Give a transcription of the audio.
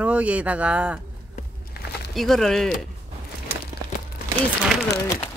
여기에다가 이거를, 이 사료를.